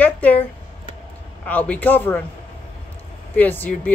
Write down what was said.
Get there, I'll be covering. Because you'd be